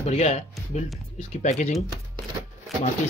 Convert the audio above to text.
बढ़िया है बिल्ड इसकी पैकेजिंग। बाकी।